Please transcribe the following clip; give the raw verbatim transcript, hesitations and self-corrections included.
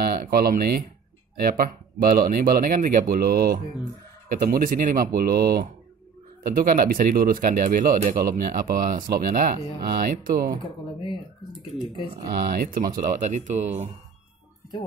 Kolom nih, ya apa? Balok nih, balok nih kan tiga puluh. Hmm. Ketemu di sini lima puluh. Tentu kan nggak bisa diluruskan, dia belok dia kolomnya apa slope-nya enggak? Iya. Nah, itu. Dekat kolomnya sedikit tiga sedikit. Nah, itu maksud awak tadi itu. Itu.